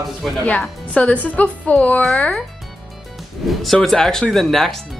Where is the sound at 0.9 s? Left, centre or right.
Centre.